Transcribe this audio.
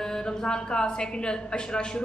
रमज़ान का सेकंड अशरा शुरू।